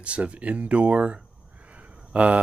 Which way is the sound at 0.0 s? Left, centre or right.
Right.